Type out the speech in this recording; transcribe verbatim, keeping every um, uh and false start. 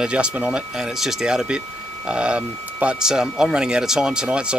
Adjustment on it, and it's just out a bit. Um, but um, I'm running out of time tonight, so.